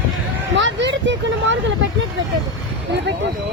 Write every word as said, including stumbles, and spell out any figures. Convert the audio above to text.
మా వీడు తీయకుండా మామూలుగా ఇలా పెట్టినట్టు పెట్టేది, ఇలా పెట్టు.